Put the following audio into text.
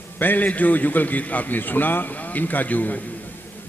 पहले जो युगल गीत आपने सुना, इनका जो।